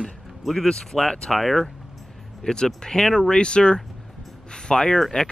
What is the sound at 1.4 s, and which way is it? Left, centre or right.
Speech, centre.